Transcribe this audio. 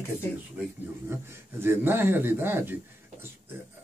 Quer dizer, fake news, né? Quer dizer, na realidade,